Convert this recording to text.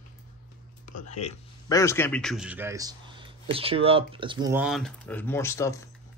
But hey, beggars can't be choosers, guys. Let's cheer up. Let's move on. There's more stuff.